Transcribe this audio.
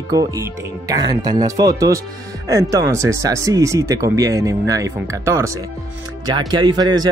Y te encantan las fotos, entonces así sí te conviene un iPhone 14, ya que a diferencia